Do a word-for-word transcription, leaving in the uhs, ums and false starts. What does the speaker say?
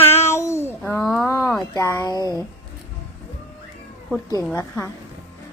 อ๋อ ใจ พูดเก่งแล้วค่ะ